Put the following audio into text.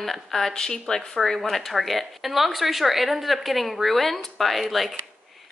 A cheap like furry one at Target. And long story short, it ended up getting ruined by like